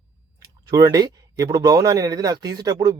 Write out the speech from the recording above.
చూడండి, ఇప్పుడు brown onion అనేది నాకు తీసేటప్పుడు